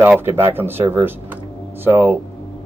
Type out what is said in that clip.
Get back on the servers. So.